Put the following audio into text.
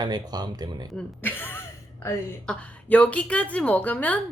약간의 과음 때문에. 아니, 아, 여기까지 먹으면.